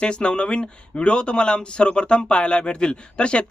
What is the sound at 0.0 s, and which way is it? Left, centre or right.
Speech, left.